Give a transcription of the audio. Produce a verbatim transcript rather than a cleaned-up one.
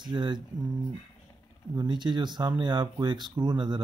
वो नीचे जो सामने आपको एक स्क्रू नज़र।